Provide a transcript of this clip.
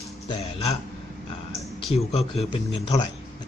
แต่ละ คิวก็คือเป็นเงินเท่าไหร่